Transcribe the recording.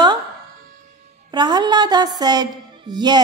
Prahalada said, yes.